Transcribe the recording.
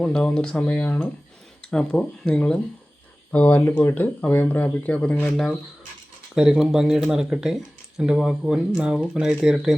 ഉണ്ടാകുന്നൊരു സമയമാണ്. അപ്പോൾ നിങ്ങൾ ഭഗവാനിൽ പോയിട്ട് അഭയം പ്രാപിക്കുക. അപ്പോൾ നിങ്ങളെല്ലാ കാര്യങ്ങളും ഭംഗിയായിട്ട് നടക്കട്ടെ. എന്റെ വാക്ക് പൊൻ നാവ് പൊന്നായി തീരട്ടെ.